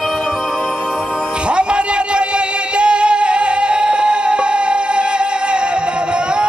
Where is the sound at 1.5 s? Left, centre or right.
Right.